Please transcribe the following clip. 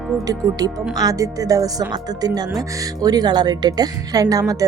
കൂട്ടി കൂട്ടി ഇപ്പം ആദ്യത്തെ ദിവസം അത്തത്തിന്റെ അന്ന് ഒരു കളറിട്ടിട്ട് രണ്ടാമത്തെ